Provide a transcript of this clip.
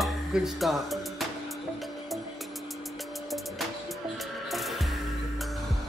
Good stop.